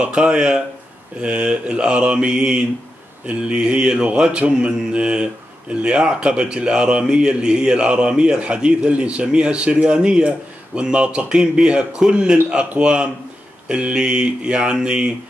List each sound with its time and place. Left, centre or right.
0.0 s a man's voice: centre